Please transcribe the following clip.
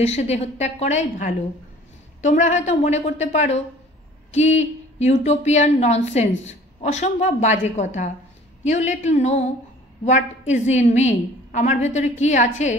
উদ্দেশ্যে দেহত্যাগ করাই ভালো। তোমরা হয়তো মনে করতে পারো কি ইউটোপিয়ান ননসেন্স, অসম্ভব বাজে কথা। You little know what is in me, আমার ভেতরে কি আছে।